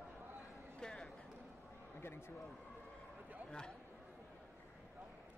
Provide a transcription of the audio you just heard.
Kerk. I'm getting too old. Yeah.